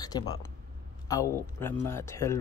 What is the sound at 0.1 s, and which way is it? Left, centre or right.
A man's voice, centre.